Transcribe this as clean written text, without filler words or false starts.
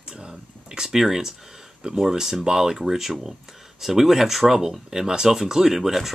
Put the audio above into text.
experience, but more of a symbolic ritual. So we would have trouble, and myself included, would have